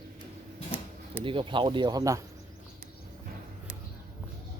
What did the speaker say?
ตัวนี้ก็เพลาเดียวครับนะ